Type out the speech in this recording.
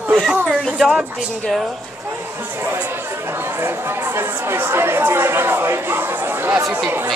The dog didn't go. Yeah, a few people.